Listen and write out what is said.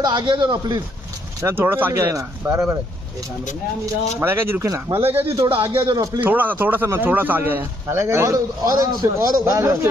थोड़ा आगे जाओ ना प्लीज। मैम थोड़ा सा आगे आए ना। बराबर है। मलाइका जी रुके ना। मलाइका जी थोड़ा आगे आ जाओ ना प्लीज। थोड़ा सा मैम, थोड़ा सा आगे आए। और एक स्टेप और।